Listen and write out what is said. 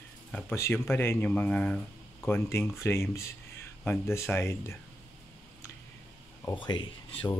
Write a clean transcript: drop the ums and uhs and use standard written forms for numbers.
Tapos yun pa rin yung mga konting flames on the side. Okay, so.